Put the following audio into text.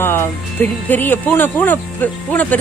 பெரிய பூனை பூனை பூனை.